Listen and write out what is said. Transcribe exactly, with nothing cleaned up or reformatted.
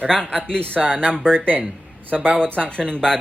Rank at least sa number ten sa bawat sanctioning body.